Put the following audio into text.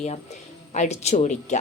ചെയ്യുക? അടിച്ചോടിക്കുക.